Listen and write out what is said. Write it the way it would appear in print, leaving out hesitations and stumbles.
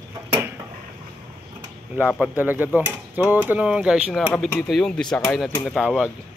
Lapad talaga to. So ito naman guys, yung nakakabit dito yung disakay na tinatawag.